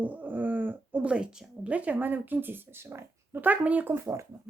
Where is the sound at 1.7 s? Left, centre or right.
Right.